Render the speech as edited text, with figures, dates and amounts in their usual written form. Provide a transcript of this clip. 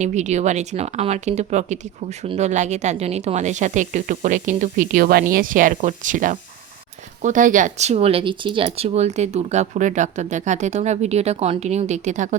Video বানিয়েছিলাম। আমার কিন্তু প্রকৃতি খুব সুন্দর লাগে, তার জন্যই তোমাদের সাথে একটু একটু করে কিন্তু ভিডিও বানিয়ে শেয়ার করছিলাম। কোথায় যাচ্ছি বলে দিচ্ছি। যাচ্ছি বলতে দুর্গাপুরের ডাক্তার দেখাতে। তোমরা ভিডিওটা কন্টিনিউ দেখতে থাকো।